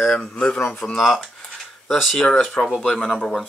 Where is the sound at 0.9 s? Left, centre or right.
Centre.